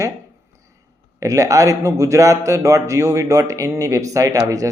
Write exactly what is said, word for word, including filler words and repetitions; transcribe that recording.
એટલે આ રીતનું Gujarat dot GOV dot ઇનની website આવી જશે.